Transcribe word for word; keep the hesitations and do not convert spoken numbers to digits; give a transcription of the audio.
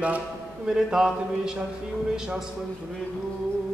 Numele Tatălui și al Fiului și al Sfântului Duh.